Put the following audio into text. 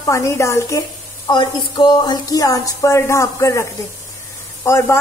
पानी डाल के और इसको हल्की आंच पर ढांप कर रख दें और बाद।